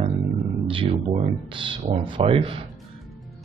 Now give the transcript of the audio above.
0.15.